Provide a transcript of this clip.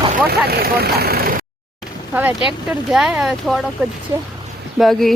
કોઠા કે કોઠા. હવે ટ્રેક્ટર જાય, હવે થોડોક જ છે બાકી.